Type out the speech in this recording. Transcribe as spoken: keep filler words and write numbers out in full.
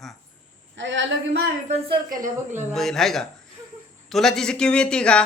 हा. अगं, लगे मामी पण सरकल्या बघलं. बैल आहे का तुला? तिची किव येते का?